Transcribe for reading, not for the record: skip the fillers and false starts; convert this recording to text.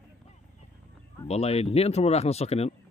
बललाई नियन्त्रणमा राख्न सकेनन्।